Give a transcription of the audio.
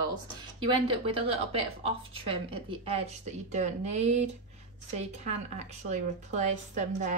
You end up with a little bit of off trim at the edge that you don't need, so you can actually replace them there.